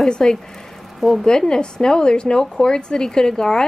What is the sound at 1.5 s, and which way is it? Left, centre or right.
A woman's voice, left.